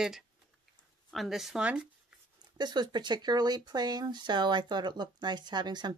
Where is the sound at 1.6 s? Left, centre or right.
Right.